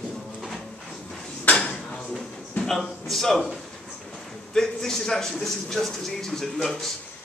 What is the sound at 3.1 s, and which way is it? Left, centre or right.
Speech, centre.